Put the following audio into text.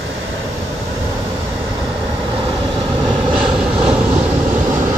(no speech)